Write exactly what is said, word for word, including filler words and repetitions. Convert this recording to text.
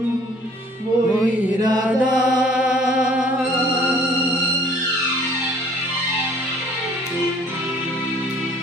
वो इरादा।